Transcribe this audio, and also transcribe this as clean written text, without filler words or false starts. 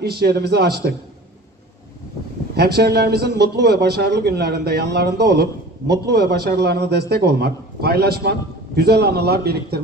İş yerimizi açtık. Hemşerilerimizin mutlu ve başarılı günlerinde yanlarında olup mutlu ve başarılarına destek olmak, paylaşmak, güzel anılar biriktirmek.